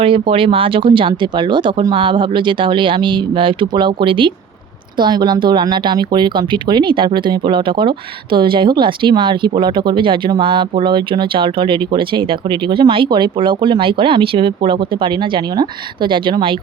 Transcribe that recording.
পরে মা যখন জানতে পারলো তখন মা ভাবলো যে তাহলে আমি একটু পোলাও করে দিই। তো আমি বললাম তো রান্নাটা আমি করে কমপ্লিট করে নিই, তারপরে তুমি পোলাওটা করো। তো যাই হোক লাস্টেই মা আর কি পোলাওটা করবে, যার জন্য মা পোলাওয়ের জন্য চাল টাল রেডি করেছে। এই দেখো রেডি করেছে, মাই করে পোলাও করলে মাই করে, আমি সেভাবে পোলাও করতে পারি না, জানিও না, তো যার জন্য মাই।